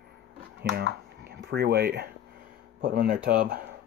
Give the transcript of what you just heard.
You know, pre-weight, put them in their tub.